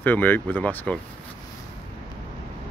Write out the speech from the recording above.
Film you with a mask on.